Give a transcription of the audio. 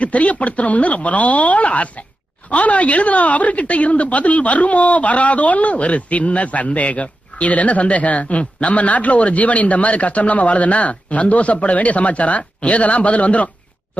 தெரியப்படுத்தணும்னு ரொம்ப நாள் ஆசை. ஆனா எழுதுனா அவர்கிட்ட இருந்து பதில் வருமோ வராதோன்னு ஒரு சின்ன சந்தேகம். இதுல என்ன சந்தேகம்? நம்ம நாட்டுல ஒரு ஜீவன் இந்த மாதிரி கஷ்டம் இல்லாம வாழுதுன்னா சந்தோஷப்பட வேண்டிய சமாச்சாரம். எழுதலாம், பதில் வந்துரும்.